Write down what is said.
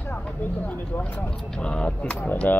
Mati, ada.